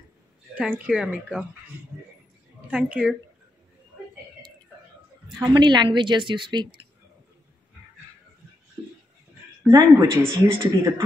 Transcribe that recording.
Thank you, Amika. Thank you. How many languages you speak? Languages used to be the.